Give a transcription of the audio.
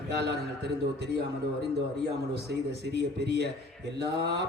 யா அல்லாஹ், நீங்கள் தெரிந்தோ தெரியாமலோ அறிந்தோ அறியாமலோ செய்த சிறிய பெரிய எல்லா